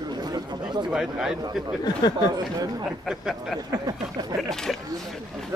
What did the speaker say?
Nicht zu weit rein.